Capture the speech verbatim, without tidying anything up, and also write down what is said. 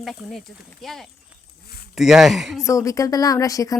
Tigai. So বিকেলবেলা আমরা সেখান।